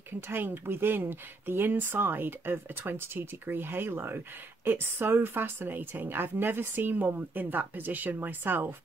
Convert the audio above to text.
Contained within the inside of a 22-degree halo. It's so fascinating. I've never seen one in that position myself.